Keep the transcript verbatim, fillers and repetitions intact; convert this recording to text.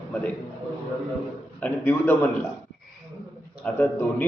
मध्ये आणि दीव दमनला. आता दोन्ही.